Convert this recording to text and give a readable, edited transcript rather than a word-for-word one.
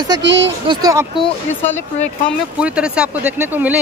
जैसा कि दोस्तों आपको इस वाले प्लेटफॉर्म में पूरी तरह से आपको देखने को मिले।